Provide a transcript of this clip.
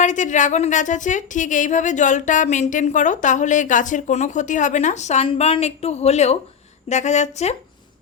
বাড়িতে ড্রাগন গাছ আছে, ঠিক এইভাবে জলটা মেনটেন করো, তাহলে গাছের কোনো ক্ষতি হবে না। সানবার্ন একটু হলেও দেখা যাচ্ছে।